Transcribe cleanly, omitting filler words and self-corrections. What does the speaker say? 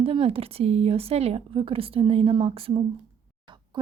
Сантиметр цієї оселі використаний на максимум.